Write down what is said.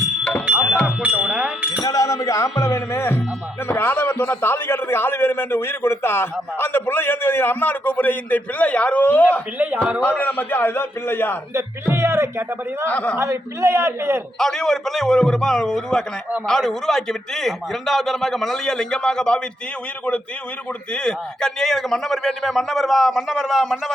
அம்மா கூட்டவுடன் என்னடா நமக்கு ஆம்பளை வேணுமே, நமக்கு ஆடவர் சொன்னா தாலி கட்டுறதுக்கு ஆளு வேணுமே என்று உயிர் கொடுத்தா அந்த பிள்ளை எழுந்து அம்மானு கூப்பிடுற இந்த பிள்ளை யாரோ, பிள்ளை யாரோ அப்படின்னு மத்திய அதுதான் பிள்ளையார். இந்த பிள்ளையாரை கேட்டபடிதான் அது பிள்ளையார் பெயர். அப்படியே ஒரு பிள்ளை ஒரு உருவாக்கினேன். அப்படி உருவாக்கி விட்டு இரண்டாவது தரமாக மணலிய லிங்கமாக பாவித்து உயிர் கொடுத்து உயிர் கொடுத்து கண்ணியே எனக்கு மன்னவர் வேண்டுமே, மன்னவர் வா, மன்னவர் வா, மன்னவர்.